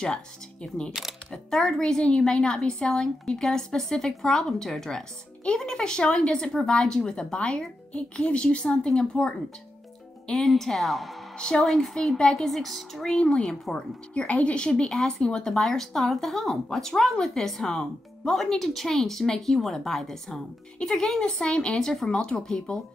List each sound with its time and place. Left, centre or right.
0.0 s a woman's voice: centre
10.3 s speech: centre
11.3 s a woman's voice: centre
13.0 s speech: centre